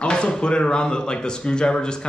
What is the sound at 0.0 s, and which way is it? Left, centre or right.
Speech, centre.